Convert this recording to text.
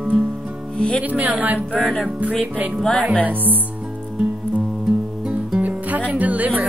Hit me on my burner prepaid wireless. We pack and deliver.